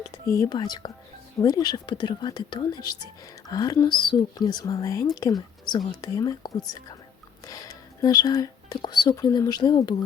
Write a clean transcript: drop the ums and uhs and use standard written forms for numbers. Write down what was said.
Її батько, вирішив подарувати донечці гарну сукню з маленькими золотими куциками. На жаль, таку сукню неможливо було.